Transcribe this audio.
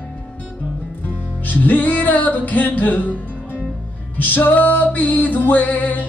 She lit up a candle and showed me the way.